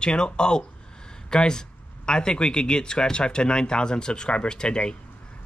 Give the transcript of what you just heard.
Channel. Oh, guys, I think we could get Skratch Life to 9,000 subscribers today.